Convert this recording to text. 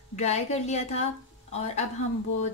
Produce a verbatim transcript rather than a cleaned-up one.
Dry कर लिया था। और अब हम वो।